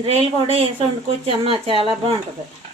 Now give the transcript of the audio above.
రొయ్యలు కూడా వేసి వండుకోవచ్చు అమ్మ, చాలా బాగుంటుంది.